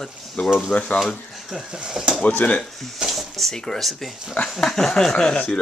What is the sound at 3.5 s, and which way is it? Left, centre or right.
Speech, centre.